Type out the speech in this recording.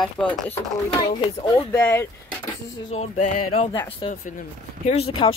But this is where we throw his old bed. This is his old bed, all that stuff. And then here's the couch.